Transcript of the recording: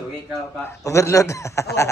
Overload.